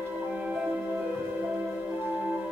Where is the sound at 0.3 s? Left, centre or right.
Centre.